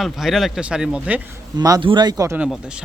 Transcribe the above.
Viral একটা শাড়ির মধ্যে, মাধুরাই কটনের মধ্যে।